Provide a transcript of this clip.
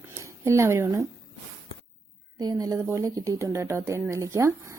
എല്ലാവരുമാണ്. നല്ലതുപോലെ കിട്ടിയിട്ടുണ്ട് കേട്ടോ തേൻ നെല്ലിക്ക.